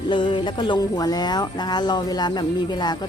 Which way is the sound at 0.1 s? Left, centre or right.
Centre.